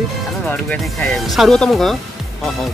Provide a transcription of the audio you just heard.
ଆମେ ଘରକୁ ଆସି ଖାଇବାକୁ। ସାରୁଅ ତମ ଗାଁ? ହଁ।